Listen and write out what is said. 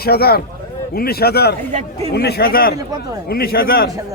হাজার, 19,000, 19,000, 19,000।